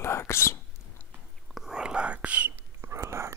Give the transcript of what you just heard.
Relax, relax, relax.